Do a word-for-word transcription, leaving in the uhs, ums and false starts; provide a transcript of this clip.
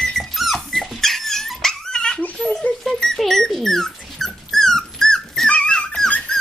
You guys are such babies.